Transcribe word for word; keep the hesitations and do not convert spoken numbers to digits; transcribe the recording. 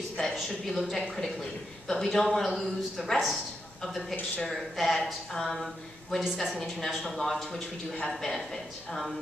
That should be looked at critically, but we don't want to lose the rest of the picture that um, when discussing international law, to which we do have benefit. Um,